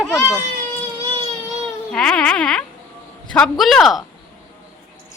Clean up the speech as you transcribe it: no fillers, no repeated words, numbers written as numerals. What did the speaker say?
পড়বো। হ্যাঁ হ্যাঁ হ্যাঁ, সবগুলো।